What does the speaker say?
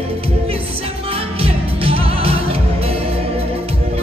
Lisemandleni.